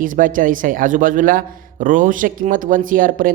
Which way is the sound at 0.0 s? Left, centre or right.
Right.